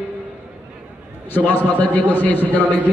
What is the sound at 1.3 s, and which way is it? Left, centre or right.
A man's voice, left.